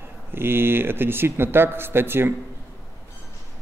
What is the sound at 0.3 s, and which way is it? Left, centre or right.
Speech, right.